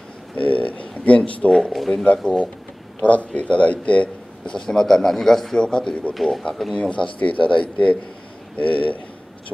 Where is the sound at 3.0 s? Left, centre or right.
Left.